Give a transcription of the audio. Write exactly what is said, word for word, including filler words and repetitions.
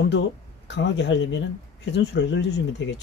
좀 더 강하게 하려면 회전수를 늘려주면 되겠죠.